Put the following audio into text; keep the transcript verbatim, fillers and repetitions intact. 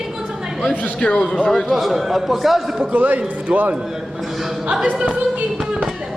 No i wszystkiego zużyły. No proszę, a po każdy po kolei indywidualnie. Aby stosunki ich były najlepsze.